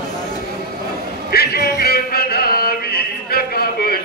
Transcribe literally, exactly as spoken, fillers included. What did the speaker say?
هیچ.